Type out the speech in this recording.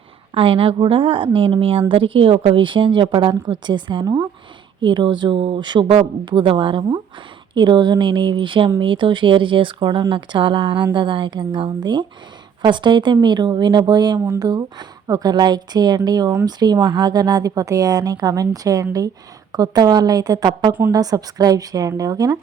అయినా కూడా నేను మీ అందరికీ ఒక విషయం చెప్పడానికి వచ్చేసాను. ఈరోజు శుభ బుధవారము. ఈరోజు నేను ఈ విషయం మీతో షేర్ చేసుకోవడం నాకు చాలా ఆనందదాయకంగా ఉంది. ఫస్ట్ అయితే మీరు వినబోయే ముందు ఒక లైక్ చేయండి, ఓం శ్రీ మహాగణాధిపతి అని కమెంట్ చేయండి. కొత్త వాళ్ళైతే తప్పకుండా సబ్స్క్రైబ్ చేయండి, ఓకేనా?